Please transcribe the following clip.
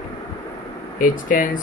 H tends.